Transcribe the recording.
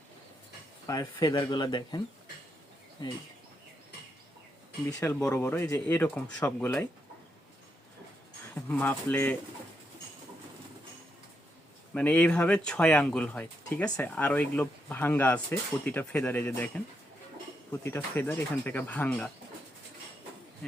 পায়ের ফেদারগুলো দেখেন, এই বিশাল বড় বড়, এই যে এরকম সবগুলাই মাপলে মানে এইভাবে 6 আঙ্গুল হয়, ঠিক আছে। আর ওইগুলো ভাঙ্গা আছে প্রতিটা ফেদার, এই যে দেখেন প্রতিটা ফেদার এখান থেকে ভাঙ্গা।